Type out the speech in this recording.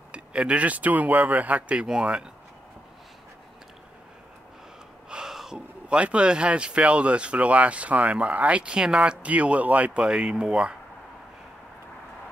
And they're just doing whatever the heck they want. LIPA has failed us for the last time. I cannot deal with LIPA anymore.